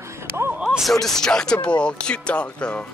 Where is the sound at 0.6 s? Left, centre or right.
Centre.